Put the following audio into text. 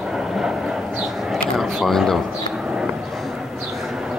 Can't find them.